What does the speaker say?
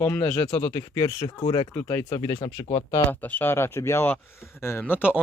Wspomnę, że co do tych pierwszych kurek tutaj, co widać na przykład ta szara czy biała, no to